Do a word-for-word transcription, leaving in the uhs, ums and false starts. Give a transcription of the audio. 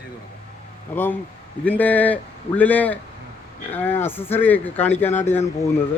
ചെയ്ത് കൊടുക്കാം. അപ്പം ഇതിന്റെ ഉള്ളിലെ അസസറി കാണിക്കാനായിട്ട് ഞാൻ പോകുന്നത്.